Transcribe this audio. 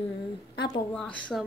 Apple blossom.